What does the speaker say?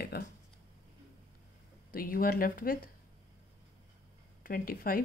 तो you are left with 25।